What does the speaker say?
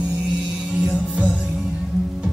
Ia vai.